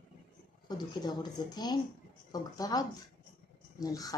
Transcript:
خدوا كده غرزتين فوق بعض من الخلف.